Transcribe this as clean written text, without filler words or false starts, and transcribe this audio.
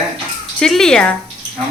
சில்லியா?